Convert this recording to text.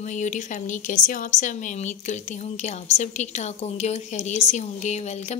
My YouTube family, कैसे हो आप सब? मैं उम्मीद करती हूँ कि आप सब ठीक ठाक होंगे और खैरियत से होंगे। Welcome.